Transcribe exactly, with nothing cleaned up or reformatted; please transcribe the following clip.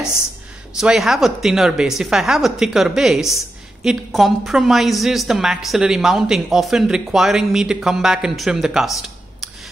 So I have a thinner base. If I have a thicker base, it compromises the maxillary mounting, often requiring me to come back and trim the cast.